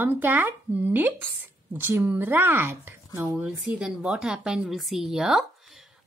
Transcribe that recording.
Cat nips Jim Rat. Now we will see then what happened. We'll see here.